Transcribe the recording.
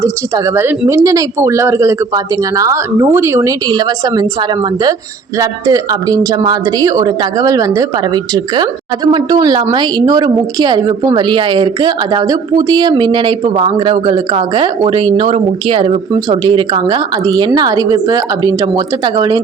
அதிர்ச்சி தகவல். மின் இணைப்பு உள்ளவர்களுக்கு பார்த்தீங்கன்னா 100 யூனிட் இலவச மின்சாரம் வந்து ரத்து அப்படின்ற மாதிரி ஒரு தகவல் வந்து பரவிட்டுருக்கு. அது மட்டும் இல்லாமல் இன்னொரு முக்கிய அறிவிப்பும் வெளியாகிருக்கு. அதாவது புதிய மின் இணைப்பு வாங்குறவங்களுக்காக இன்னொரு முக்கிய அறிவிப்பும் சொல்லியிருக்காங்க. அது என்ன அறிவிப்பு அப்படின்ற மொத்த தகவலையும்.